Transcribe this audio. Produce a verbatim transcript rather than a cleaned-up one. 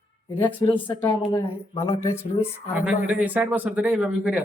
এটা এক্সপিরিয়েন্স একটা মানে ভালো একটা এক্সপিরিয়েন্স। আপনি এটা এই চার বছর ধরে এইভাবে করে।